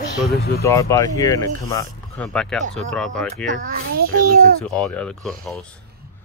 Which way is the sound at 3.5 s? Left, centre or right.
Right.